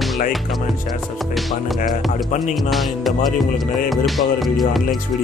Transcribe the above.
Like, comment, share, subscribe பண்ணுங்கள். அப்படி பண்ணிங்கன்னா இந்த மாதிரி உங்களுக்கு நிறைய வெறுப்பாகிற வீடியோ, அன்லைக்ஸ் வீடியோ.